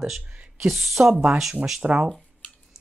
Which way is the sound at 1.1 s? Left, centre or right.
Centre.